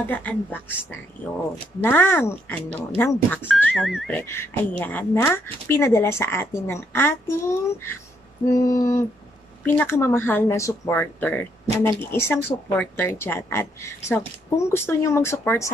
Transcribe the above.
Mag-unbox tayo ng box, syempre. Ayan, na pinadala sa atin ng ating pinakamamahal na supporter, na nag-iisang supporter dyan. At so, kung gusto niyo mag-support sa